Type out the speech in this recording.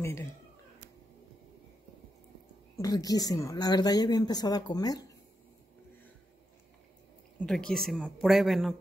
Miren. Riquísimo. La verdad ya había empezado a comer. Riquísimo. Prueben, ¿no?